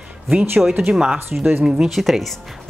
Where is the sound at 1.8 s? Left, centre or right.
Centre.